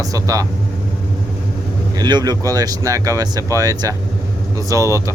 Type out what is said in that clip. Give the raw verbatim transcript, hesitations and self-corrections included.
Красота. Люблю, коли шнека висипається золото.